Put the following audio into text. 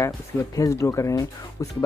उसके बाद face draw कर रहे हैं। उसके बाद।